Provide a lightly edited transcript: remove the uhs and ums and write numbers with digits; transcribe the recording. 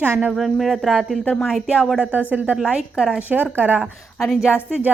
चॅनलवर मिळत राहतील. तर माहिती आवडत असेल तर लाईक करा, शेअर करा आणि जास्तीत जास्त.